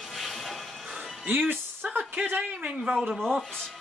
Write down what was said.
You suck at aiming, Voldemort!